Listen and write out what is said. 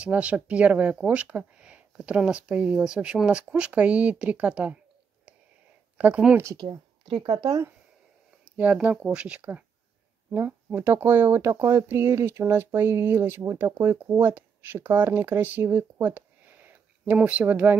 Наша первая кошка, которая у нас появилась. В общем, у нас кошка и три кота. Как в мультике. Три кота и одна кошечка. Да? Вот такая прелесть у нас появилась. Вот такой кот. Шикарный, красивый кот. Ему всего 2